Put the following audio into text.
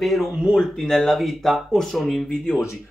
Però molti nella vita o sono invidiosi.